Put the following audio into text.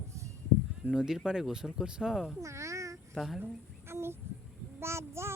নদীর পাড়ে গোসল করছ? না। তাহলে? আমি।